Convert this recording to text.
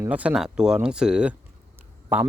ลักษณะตัวหนังสือ ปั๊ม